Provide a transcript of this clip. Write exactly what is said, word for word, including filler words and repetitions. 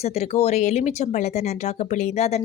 ஒரு எலுமிச்சம்பழத்தை நன்றாக பிழிந்து அதன்